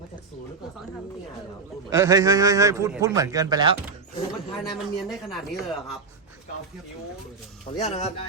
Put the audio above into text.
มาจากศูนย์หรือเปล่า เออเฮ้ยเฮ้ยเฮ้ยเฮ้ยพูดเหมือนเกินไปแล้ว โอ้มันภายในมันเนียนได้ขนาดนี้เลยเหรอครับ ขออนุญาตนะครับ